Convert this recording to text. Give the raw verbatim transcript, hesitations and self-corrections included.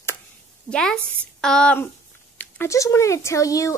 Yes, um, I just wanted to tell you.